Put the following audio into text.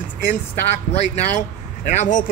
In stock right now, and I'm hoping.